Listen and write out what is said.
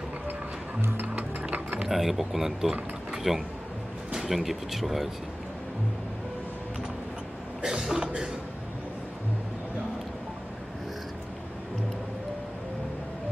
아, 이거 먹고 난 또 교정기 붙이러 가야지.